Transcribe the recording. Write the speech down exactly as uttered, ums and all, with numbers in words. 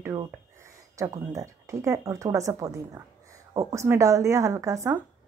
Root, चुकंदर, ठीक है, और थोड़ा सा पुदीना, और उसमें डाल दिया हल्का सा।